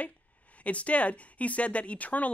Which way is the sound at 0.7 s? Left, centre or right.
Left.